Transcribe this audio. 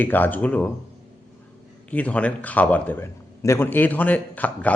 এই গাছগুলো কী ধরনের খাবার দেবেন? দেখুন, এই ধরনের।